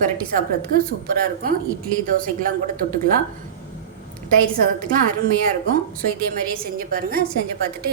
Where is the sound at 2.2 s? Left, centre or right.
Right.